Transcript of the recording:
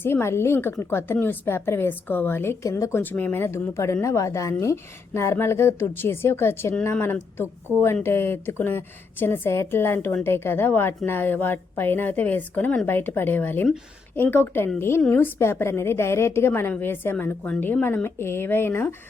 మళ్ళీ ఇంకొక కొత్త న్యూస్ పేపర్ వేసుకోవాలి. కింద కొంచెం ఏమైనా దుమ్ము పడున్నా దాన్ని నార్మల్గా తుడిచేసి ఒక చిన్న మనం తొక్కు అంటే ఎత్తుకునే చిన్న సేటలు లాంటివి ఉంటాయి కదా, వాటి పైన అయితే వేసుకొని మనం బయట పడేవాలి. ఇంకొకటి అండి, న్యూస్ పేపర్ అనేది డైరెక్ట్గా మనం వేసామనుకోండి, మనం ఏవైనా